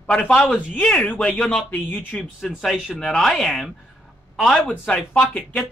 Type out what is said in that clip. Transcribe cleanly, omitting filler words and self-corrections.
But if I was you, where you're not the YouTube sensation that I am, I would say, fuck it, get